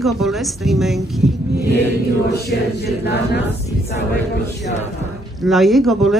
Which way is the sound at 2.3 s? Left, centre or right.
Left.